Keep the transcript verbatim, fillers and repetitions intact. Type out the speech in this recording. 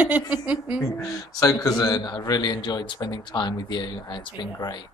So, cousin, I've really enjoyed spending time with you. It's been Yeah. great.